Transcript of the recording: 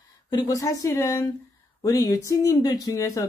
그리고 사실은 우리 유치님들 중에서.